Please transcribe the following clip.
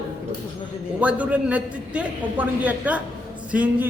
ওবায়দুরের নেতৃত্বে কোম্পানি দিয়ে একটা সিএনজি।